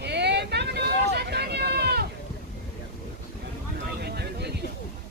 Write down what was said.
¡Vámonos, Antonio!